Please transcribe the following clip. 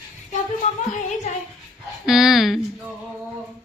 क्योंकि मम्मा है ही जाए।